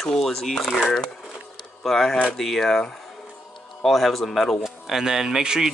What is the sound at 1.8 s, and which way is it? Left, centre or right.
Speech, centre.